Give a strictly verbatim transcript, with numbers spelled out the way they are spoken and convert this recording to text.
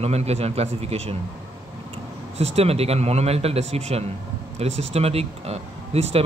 Nomenclature and classification. Systematic and monumental description. It is systematic. Uh, this type.